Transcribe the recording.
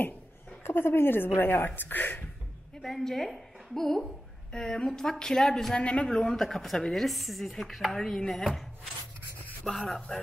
Kapatabiliriz burayı artık. Ve bence bu mutfak kiler düzenleme bloğunu da kapatabiliriz. Sizi tekrar yine baharatlar.